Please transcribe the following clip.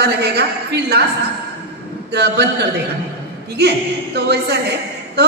रहेगा, फिर लास्ट बंद कर देगा, ठीक है? तो वैसा है। तो।